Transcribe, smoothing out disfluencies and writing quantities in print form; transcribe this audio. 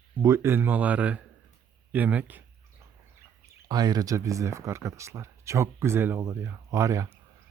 Bu elmaları yemek ayrıca bir zevk arkadaşlar. Çok güzel olur ya. Var ya.